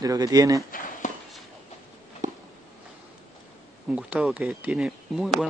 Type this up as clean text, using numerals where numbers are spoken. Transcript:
De lo que tiene. Un Gustavo que tiene muy buen